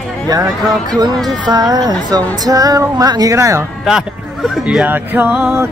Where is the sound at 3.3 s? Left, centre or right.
Right.